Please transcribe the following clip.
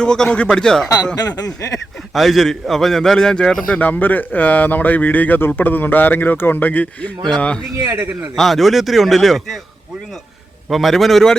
യൂട്യൂബൊക്കെ നോക്കി പഠിച്ചതാ. അത് ശരി. അപ്പം എന്തായാലും ഞാൻ ചേട്ടന്റെ നമ്പർ നമ്മുടെ ഈ വീഡിയോക്കകത്ത് ഉൾപ്പെടുത്തുന്നുണ്ട്. ആരെങ്കിലും ഒക്കെ ഉണ്ടെങ്കിൽ. ആ ജോലി ഒത്തിരി ഉണ്ടല്ലയോ? പുഴുങ്ങും. അപ്പം മരുമൻ ഒരുപാട്.